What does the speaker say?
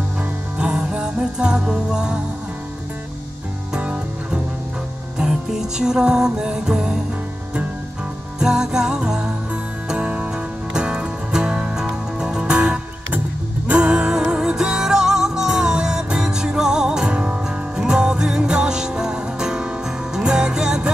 바람을 타고 와 달빛으로 내게 다가와 물들어 너의 빛으로 모든 것이 다 내게.